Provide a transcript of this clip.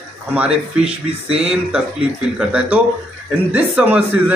हमारे फिश भी सेम तकलीफ फील करता है। तो in this summer season.